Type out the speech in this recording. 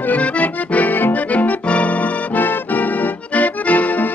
(no speech)